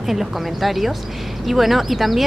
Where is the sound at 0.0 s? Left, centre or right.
Centre.